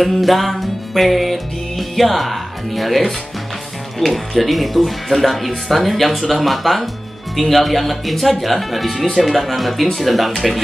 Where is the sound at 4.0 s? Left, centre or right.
Centre.